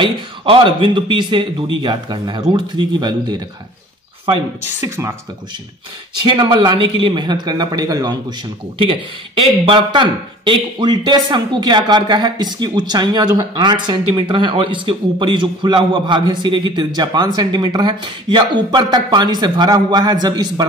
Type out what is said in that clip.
और बिंदु P से दूरी ज्ञात करना है, √3 की वैल्यू दे रखा है। 5-6 मार्क्स का क्वेश्चन है। 6 नंबर लाने के लिए मेहनत करना पड़ेगा लॉन्ग क्वेश्चन को, ठीक है। एक बर्तन एक उल्टे शंकु के आकार का है, इसकी ऊंचाइयां जो है 8 सेंटीमीटर है और इसके ऊपरी जो खुला हुआ भाग है सिरे की त्रिज्या 5 सेंटीमीटर है, या ऊपर तक पानी से भरा हुआ है। जब इस